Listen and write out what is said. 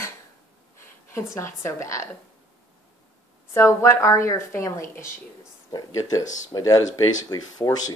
It's not so bad. So what are your family issues? All right, get this. My dad is basically forcing